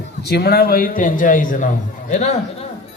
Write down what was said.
चिमणाबाई त्यांच्या आईचं नाव आहे ना.